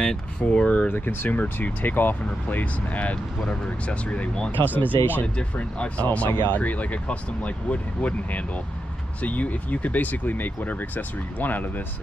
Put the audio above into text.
Meant for the consumer to take off and replace and add whatever accessory they want. Customization. So if you want a different, I saw someone create like a custom like wooden handle. So if you could basically make whatever accessory you want out of this.